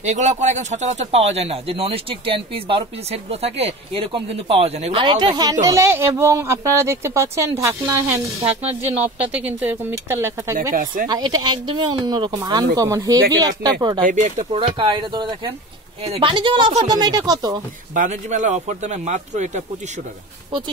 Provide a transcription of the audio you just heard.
এগুলো করে এখন সচরাচর পাওয়া যায় না, যে non stick 10 piece 12 piece set গুলো থাকে, এরকম কিন্তু পাওয়া যায় না। এগুলো আর এটা হ্যান্ডেলে এবং আপনারা দেখতে পাচ্ছেন ঢাকনার যে নবটাতে কিন্তু এরকম মিত্তাল লেখা থাকবে। আর এটা একদমই অন্যরকম আনকমন হেভি একটা প্রোডাক্ট, হেভি একটা প্রোডাক্ট। আর এটা ধরে দেখেন, বাণিজ্য মেলা অফার দামে এটা কত? বাণিজ্য মেলা অফার দামে মাত্র এটা 2500 টাকা।